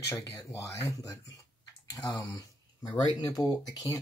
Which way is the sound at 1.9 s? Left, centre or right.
Left.